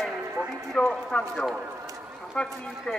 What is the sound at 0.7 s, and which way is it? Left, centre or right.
Speech, centre.